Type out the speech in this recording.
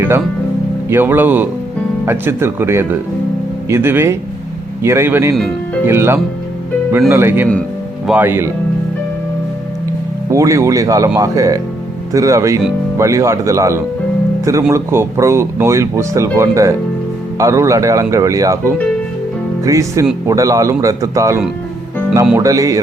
இடம் எவ்வளவு அச்சத்திற்குரியது. இதுவே இறைவனின் இல்லம், விண்ணுலகின் வாயில். ஊழி ஊழி காலமாக திரு அவையின் வழிகாட்டுதலாலும் திருமுழுக்கு ஒப்புரவு நோயில் பூசுதல் போன்ற அருள் அடையாளங்கள் வழியாகும் கிறிஸ்தின் உடலாலும் இரத்தத்தாலும் நம் உடலே.